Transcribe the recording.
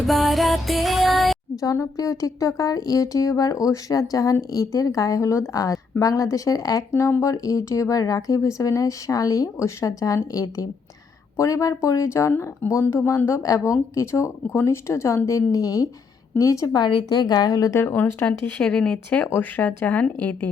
জনপ্রিয় TikToker YouTuber Ishrat জাহান ইতির গায়ে হলুদ আজ। বাংলাদেশের ১ নম্বর ইউটিউবার রাকিব হোসেনের শালী ইশরাত জাহান ইতি। পরিবার পরিজন, বন্ধুবান্ধব এবং কিছু ঘনিষ্ঠজনদের নিয়েই নিজ বাড়িতে গায়ে হলুদের অনুষ্ঠানটি সেরে নিচ্ছে ইশরাত জাহান ইতি।